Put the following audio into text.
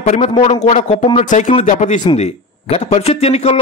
పరిమితమవడం కూడా కుప్పంలో సైకిల్ను దెబ్బతీసింది. గత పరిషత్ ఎన్నికల్లో